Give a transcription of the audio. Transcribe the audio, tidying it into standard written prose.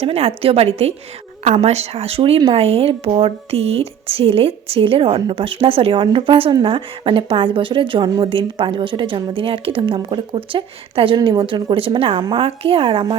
মানে আত্মীয় বাড়িতেই। আমার শাশুড়ি মায়ের বড়দির ছেলের অন্নপ্রাশন, না সরি অন্নপ্রাশন না, মানে 5 বছরের জন্মদিন, 5 বছরের জন্মদিনে আর কি ধুমধাম করে করছে, তাই জন্য নিমন্ত্রণ করেছে, মানে আমাকে আর আমার।